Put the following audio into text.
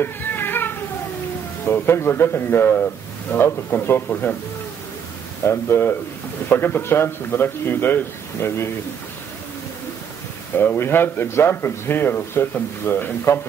So things are getting out of control for him. And if I get a chance in the next few days, maybe we had examples here of Satan's incompetence.